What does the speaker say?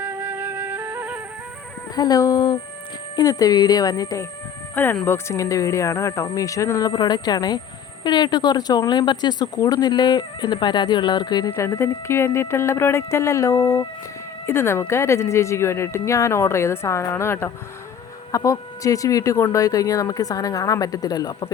Hello, ഇന്നത്തെ video വന്നിട്ടേ ഒരു അൺബോക്സിങ്ങിന്റെ വീഡിയോ ആണ് കേട്ടോ. മീഷോയിൽ നിന്നുള്ള പ്രോഡക്റ്റാണേ. ഇടയായിട്ട് കുറച്ച് ഓൺലൈൻ പർച്ചേസ് കൂടുന്നില്ലേ എന്ന് പരാതിയുള്ളവർക്ക് വേണ്ടിയിട്ടാണ്. ഇതെനിക്ക് വേണ്ടിയിട്ടുള്ള പ്രോഡക്റ്റ് അല്ലല്ലോ. ഇത് നമുക്ക് രജനി ചേച്ചിക്ക് വേണ്ടിയിട്ട് ഞാൻ ഓർഡർ ചെയ്ത സാധനമാണ് കേട്ടോ. അപ്പോൾ ചേച്ചി വീട്ടിൽ കൊണ്ടുപോയി കഴിഞ്ഞാൽ നമുക്ക് സാധനം കാണാൻ പറ്റത്തില്ലല്ലോ. അപ്പോൾ.